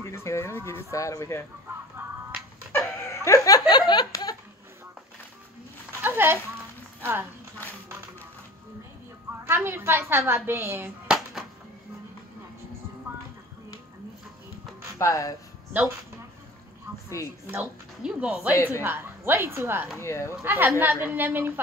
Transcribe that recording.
Get this here. Let me get this side over here. Okay. How many fights have I been in? 5. Nope. 6. Nope. You going way too high. Way too high. Yeah. I have not been in that many fights.